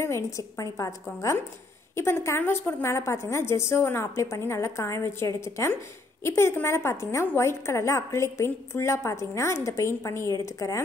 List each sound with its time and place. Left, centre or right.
0.0 s a woman's voice: left